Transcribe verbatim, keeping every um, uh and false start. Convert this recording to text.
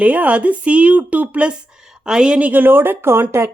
இல்லையா, அது see you two plus அயனிகளோட contact.